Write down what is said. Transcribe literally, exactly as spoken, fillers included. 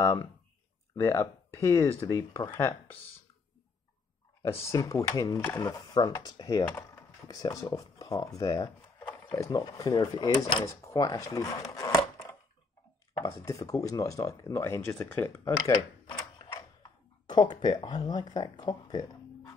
Um, there appears to be perhaps a simple hinge in the front here. You can see that sort of part there, but it's not clear if it is, and it's quite actually, that's a difficult. It's not. It's not. Not a hinge, just a clip. Okay. Cockpit. I like that cockpit.